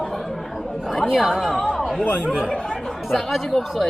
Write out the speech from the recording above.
아니야. 뭐가 아닌데? 싸가지가 없어.